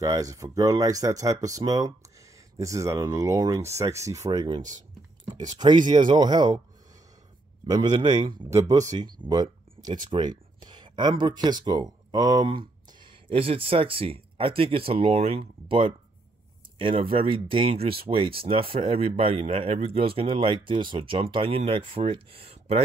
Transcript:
Guys, if a girl likes that type of smell, this is an alluring, sexy fragrance. It's crazy as all hell. Remember the name, Dabbussy, but it's great. Amber Kisco. Is it sexy? I think it's alluring, but in a very dangerous way. It's not for everybody. Not every girl's going to like this or jump down your neck for it. But I